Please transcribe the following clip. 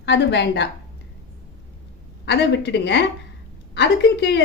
அது வேண்டாம், அதை விட்டுடுங்க. அதுக்கும் கீழே.